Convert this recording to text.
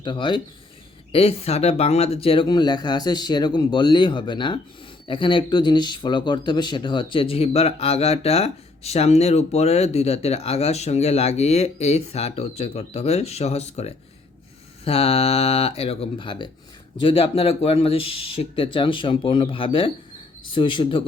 হয়। এই সাটা বাংলাতে যেরকম লেখা আছে সেরকম বললেই হবে না, এখানে একটু জিনিস ফলো করতে হবে। সেটা হচ্ছে জিহ্বার আগাটা সামনের উপরে দুই দাঁতের আগার সঙ্গে লাগিয়ে এই সাটা উচ্চারণ করতে হবে সহজ করে, সা এরকমভাবে। যদি আপনারা কোরআন মাজিদ শিখতে চান সম্পূর্ণভাবে সুশুদ্ধ।